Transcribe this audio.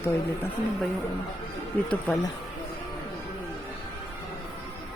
Toilet. Nasaan ba yung ano? Dito pala.